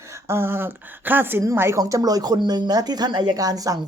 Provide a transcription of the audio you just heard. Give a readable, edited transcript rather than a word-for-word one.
ค่าสินไหมของจำเลยคนหนึ่งนะที่ท่านอัยการสั่ง